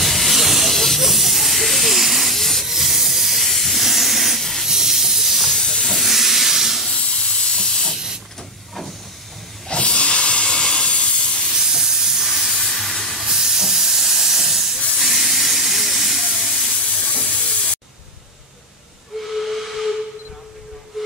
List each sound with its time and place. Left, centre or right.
0.0 s hiss: centre
5.5 s hiss: centre
5.9 s hiss: centre
6.9 s hiss: left
9.7 s hiss: left
11.5 s steam: centre
13.2 s hiss: centre
15.0 s steam: centre
16.7 s steam: left
19.2 s steam whistle: centre